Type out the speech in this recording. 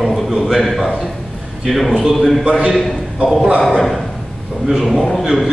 Το οποίο δεν υπάρχει και είναι γνωστό ότι δεν υπάρχει από πολλά χρόνια. Θα θυμίζω μόνο ότι ο